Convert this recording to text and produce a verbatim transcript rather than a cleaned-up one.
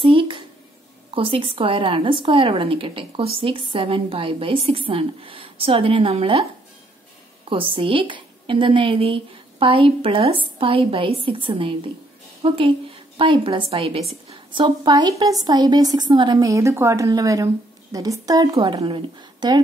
Sec cosec square ആണ്, square ഇവിടെ നിൽക്കട്ടെ. Cosec seven pi by six ആണ്. സോ അതിനെ നമ്മൾ കൊസീക് എന്തെന്ന് എഴുതി? Pi plus pi by six എന്ന് എഴുതി. Okay, pi plus pi by six. So pi plus pi by six എന്ന് പറയുമ്പോൾ ഏത് ക്വാഡ്രന്റിൽ വരും? That is third ക്വാഡ്രന്റിൽ വരും. തേർഡ്.